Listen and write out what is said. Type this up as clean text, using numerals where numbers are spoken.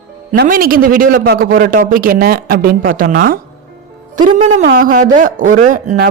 நம்ம இன்னைக்கு இந்த வீடியோவில் பார்க்க போகிற டாபிக் என்ன அப்படின்னு பார்த்தோம்னா, திருமணமாகாத ஒரு